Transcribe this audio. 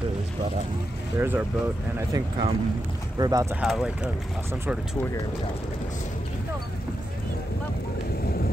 But there's our boat, and I think we're about to have like some sort of tour here.